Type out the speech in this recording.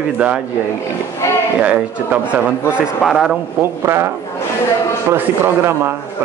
Atividade, a gente está observando que vocês pararam um pouco para se programar.